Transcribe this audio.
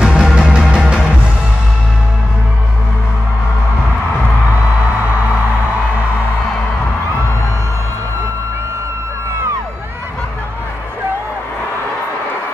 (no speech)